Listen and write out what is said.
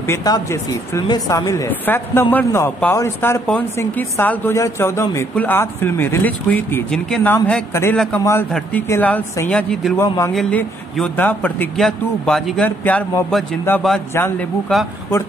बेताब जैसी फिल्में शामिल है। Fact number 9, power star Pawan Singh की साल 2014 में कुल 8 फिल्में रिलीज हुई थी, जिनके नाम है करेला कमाल, धरती के लाल, सैया जी दिलवा मांगे ले, योद्धा, प्रतिज्ञा तू, बाजीगर, प्यार मोहब्बत जिंदाबाद, जान लेबू का और।